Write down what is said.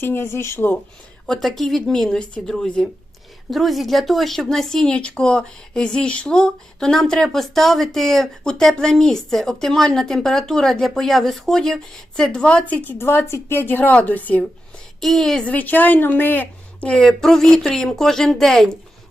Насіння зійшло. От такі відмінності, друзі. Друзі, для того, щоб насіннячко зійшло, то нам треба поставити у тепле місце. Оптимальна температура для появи сходів – це 20-25 градусів. І, звичайно, ми провітрюємо кожен день.